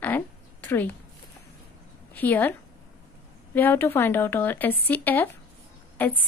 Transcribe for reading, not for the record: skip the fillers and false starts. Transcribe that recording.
And 3. Here we have to find out our HCF,